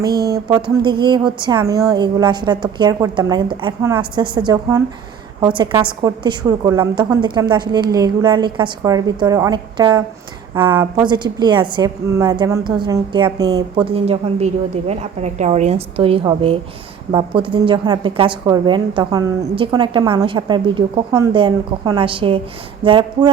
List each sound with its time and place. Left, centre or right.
0.0 s speech: right
0.4 s a woman's voice: centre
22.8 s a sound: centre